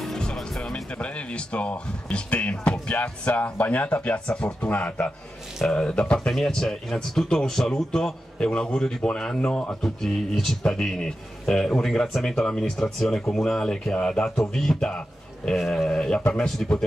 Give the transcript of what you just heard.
Sarò estremamente breve visto il tempo. Piazza Bagnata, piazza Fortunata. Da parte mia c'è innanzitutto un saluto e un augurio di buon anno a tutti i cittadini, un ringraziamento all'amministrazione comunale che ha dato vita e ha permesso di poter